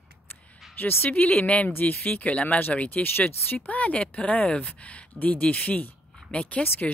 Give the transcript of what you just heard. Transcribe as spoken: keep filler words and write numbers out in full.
Je subis les mêmes défis que la majorité. Je ne suis pas à l'épreuve des défis. Mais qu'est-ce que